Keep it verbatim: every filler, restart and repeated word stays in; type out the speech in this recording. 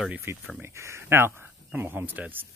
thirty feet from me. Now, normal homesteads,